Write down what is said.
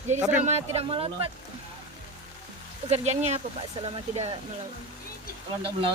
Jadi selama tidak melaut, Pak, pekerjaannya apa, Pak, selama tidak melaut? Kalau tidak melaut.